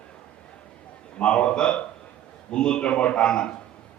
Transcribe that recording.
എറണാകുളത്ത് 350 ടണ്ണ്.